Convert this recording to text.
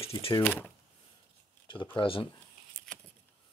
62 to the present.